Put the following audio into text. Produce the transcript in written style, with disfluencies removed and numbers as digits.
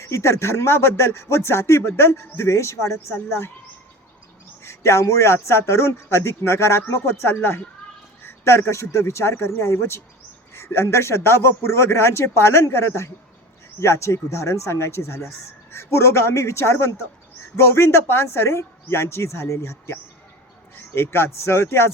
इतर धर्माबद्दल व जातीबद्दल द्वेष वाढत चालला आहे. त्यामुळे आजचा तरुण अधिक नकारात्मक होत चालला आहे. तर्कशुद्ध विचार करण्याऐवजी अंधश्रद्धा व पूर्वग्रहांचे पालन करत आहे. याचे एक उदाहरण सांगायचे झाल्यास पुरोगामी विचारवंत गोविंद पानसरे यांची झालेली हत्या. एका जळत्या.